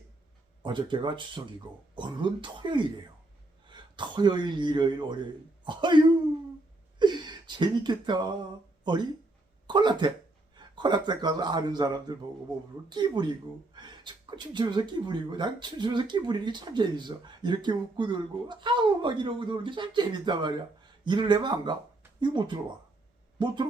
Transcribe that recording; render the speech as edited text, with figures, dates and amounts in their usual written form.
어저께가 추석이고 오늘은 토요일이에요. 토요일, 일요일, 월요일. 아유, 재밌겠다. 어리? 콜라테. 콜라테 가서 아는 사람들 보고 뭐 보고 끼 부리고 춤추면서 끼 부리고 난 춤추면서 끼 부리는 게 참 재밌어. 이렇게 웃고 놀고 아우 막 이러고 노는 게 참 재밌단 말이야. 일을 내면 안 가. 이거 못 들어와. 못 들어와.